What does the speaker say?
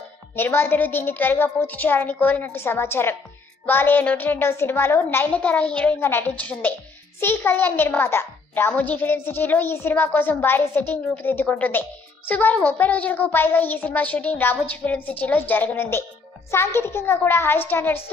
నిర్మాతలు దీన్ని త్వరగా పూర్తి చేయాలని కోరినట్టు సమాచారం. బాలయ్య 102వ సినిమాలో నయనతార హీరోయిన్ గా నటించనుంది. సి కళ్యాణ్ నిర్మాత. రామోజీ ఫిలిం సిటీలో ఈ సినిమా కోసం భారీ సెట్టింగ్ రూపుదిద్దుకుంటుంది. సుమారు 30 రోజులకు పైగా ఈ cinema shooting Ramoji film సిటీలో జరగనుంది. సాంకేతికంగా కూడా హై స్టాండర్డ్స్.